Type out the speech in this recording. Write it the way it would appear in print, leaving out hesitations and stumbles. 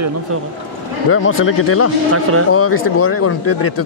Gjennomføre. Du, masse lykke til, da. Takk for det. Og hvis det går ordentlig dritt.